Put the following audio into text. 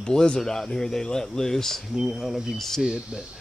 Blizzard out here they let loose. I don't know if you can see it, but.